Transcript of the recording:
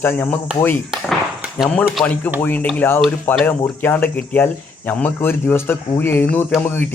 നമുക്ക് പോയി, നമ്മൾ പണിക്ക് പോയിട്ടുണ്ടെങ്കിൽ ആ ഒരു പലക മുറിക്കാണ്ട് കിട്ടിയാൽ നമുക്ക് ഒരു ദിവസത്തെ കൂലി 700 റുപ്യ നമുക്ക് കിട്ടി.